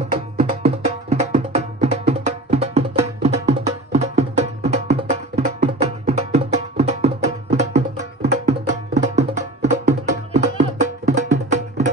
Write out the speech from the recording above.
(no speech)